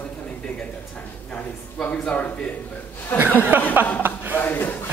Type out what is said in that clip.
Becoming big at that time. Now he's, well, he was already big, but anyway.